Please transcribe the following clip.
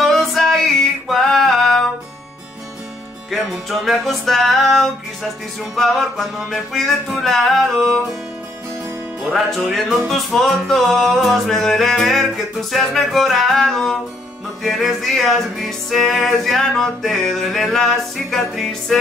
Todos ahí, wow. Que mucho me ha costado, quizás te hice un favor cuando me fui de tu lado. Borracho viendo tus fotos, me duele ver que tú seas mejorado. No tienes días grises, ya no te duelen las cicatrices.